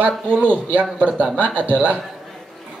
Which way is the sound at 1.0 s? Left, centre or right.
Right.